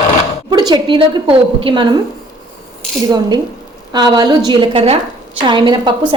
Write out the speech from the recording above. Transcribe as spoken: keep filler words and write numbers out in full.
ఇప్పుడు చట్నీలోకి పోపుకి మనం ఇదిగోండి ఆవాలు, జీలకర్ర, చాయ్ మినపప్పు.